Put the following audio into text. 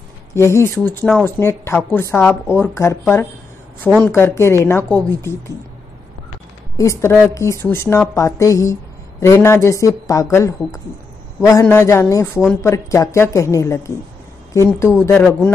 यही सूचना उसने ठाकुर साहब और घर पर फोन करके रैना को भी दी थी। इस तरह की सूचना पाते ही रैना जैसे पागल हो गई। वह न जाने फोन पर क्या क्या कहने लगी, किंतु उधर।